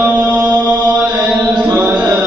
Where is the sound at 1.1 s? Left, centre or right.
Centre.